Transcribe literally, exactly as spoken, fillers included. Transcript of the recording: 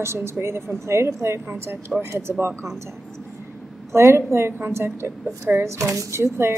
Concussions were either from player-to-player contact or head-to-ball contact. Player-to-player contact occurs when two players.